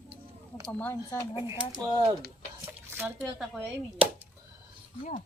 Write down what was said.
Magpamain sana, hani tatay. Wag. Narito yata Kuya Emil. Yeah.